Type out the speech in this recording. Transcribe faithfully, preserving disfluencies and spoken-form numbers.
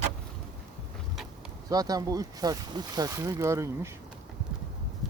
Zaten bu üç çer-, üç çerçeve görülmüş.